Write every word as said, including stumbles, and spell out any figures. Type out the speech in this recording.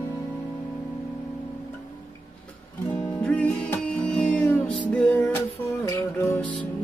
Dreams there for those who